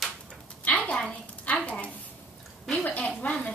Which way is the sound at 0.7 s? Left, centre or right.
Left.